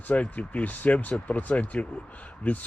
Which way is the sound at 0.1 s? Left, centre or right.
Left.